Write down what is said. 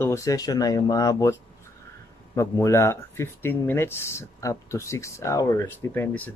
Session ay umaabot magmula 15 minutes up to 6 hours, depende sa